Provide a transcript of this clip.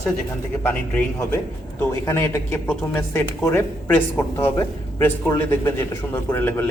যেখান থেকে পানি ড্রেইন হবে। তো এখানে এটাকে প্রথমে সেট করে প্রেস করতে হবে। প্রেস করলে দেখবেন যে এটা সুন্দর করে লেভেল।